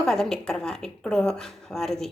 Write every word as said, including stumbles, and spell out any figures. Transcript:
కాదండి, ఇక్కడ ఇక్కడ వారిది.